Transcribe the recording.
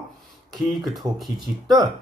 2021